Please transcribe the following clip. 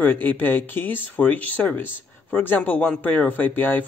API keys for each service. For example, one pair of API.